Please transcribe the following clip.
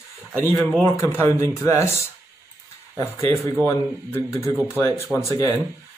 And even more compounding to this, okay, if we go on the Googolplex once again,